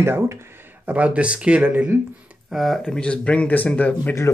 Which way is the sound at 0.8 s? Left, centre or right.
Right.